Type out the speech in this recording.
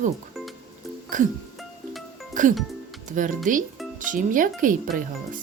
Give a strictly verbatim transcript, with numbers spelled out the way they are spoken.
Звук? К. К. Твердий чи м'який приголосний?